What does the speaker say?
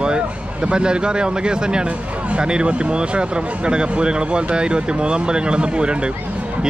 ഇതിപ്പോൾ എല്ലാവർക്കും അറിയാവുന്ന കേസ് തന്നെയാണ്. കാരണം 23 ക്ഷേത്രം ഘടകപൂരങ്ങൾ പോലത്തെ 23 അമ്പലങ്ങളെന്ന് പൂരമുണ്ട്.